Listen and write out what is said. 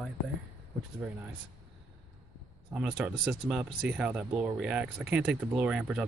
Light there, which is very nice. So I'm going to start the system up and see how that blower reacts. I can't take the blower amperage off.